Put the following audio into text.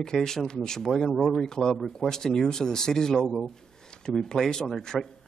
Communication from the Cheboygan Rotary Club requesting use of the city's logo to be placed on their